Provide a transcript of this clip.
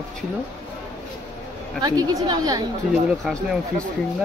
ছিল। আর কি কি ছিল আমি জানি। তুই যেগুলো খাস না, আমার ফিশ ফিঙ্গার।